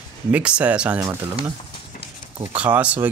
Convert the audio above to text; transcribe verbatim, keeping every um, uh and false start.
مڪس آهي اسان جو مطلب نه ڪو خاص.